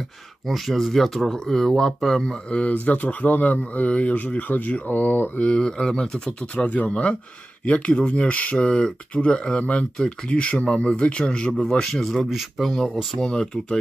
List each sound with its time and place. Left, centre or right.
0.5 s speech: centre
2.5 s speech: left
5.5 s speech: centre
12.0 s speech: centre
13.3 s speech: centre